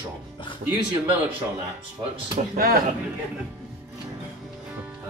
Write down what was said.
Use your Mellotron apps, folks.